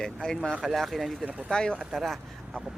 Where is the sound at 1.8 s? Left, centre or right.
Centre.